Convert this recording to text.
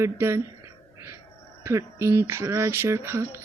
Put in treasure.